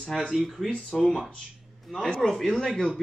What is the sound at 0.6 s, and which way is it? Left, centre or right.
Speech, centre.